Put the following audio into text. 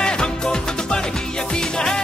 हमको खुद पर ही यकीन है।